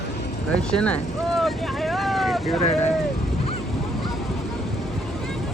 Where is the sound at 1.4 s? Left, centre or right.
Centre.